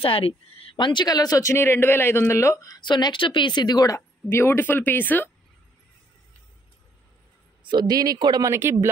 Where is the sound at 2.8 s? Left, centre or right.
Left.